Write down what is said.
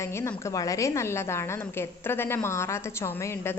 നമുക്ക് വളരെ നല്ലതാണ്. നമുക്ക് എത്ര തന്നെ മാറാത്ത ചുമയുണ്ടെന്ന്.